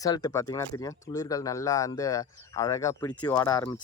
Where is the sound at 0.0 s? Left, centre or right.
Centre.